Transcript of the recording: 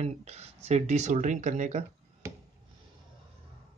से डीसोल्डरिंग करने का।